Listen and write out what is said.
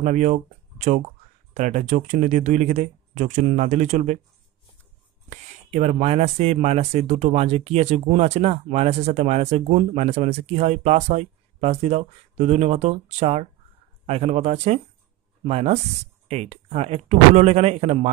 না বিয়োগ? যোগ। তাহলে একটা যোগ চিহ্ন দিয়ে 2 লিখে দে, যোগ চিহ্ন না দিলেই চলবে। এবার মাইনাসে মাইনাসে দুটো মাঝে কী আছে? গুণ আছে না? মাইনাসের সাথে মাইনাসে গুণ, মাইনাসে মাইনাসে কী হয়? প্লাস হয়। প্লাস দিয়ে দাও। দু দুগুণে কত? 4। আর এখানে কত আছে? -8। হ্যাঁ, একটু ভুল হলো এখানে।